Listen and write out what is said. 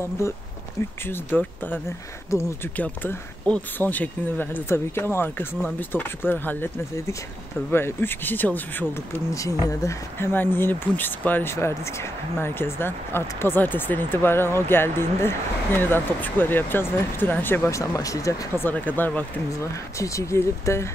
Toplamda 304 tane domuzcuk yaptı. O son şeklini verdi tabii ki ama arkasından biz topçukları halletmeseydik. Tabii böyle 3 kişi çalışmış olduk bunun için yine de. Hemen yeni punç sipariş verdik merkezden. Artık pazartesiden itibaren o geldiğinde yeniden topçukları yapacağız ve bütün her şey baştan başlayacak. Pazara kadar vaktimiz var. Çiğ gelip de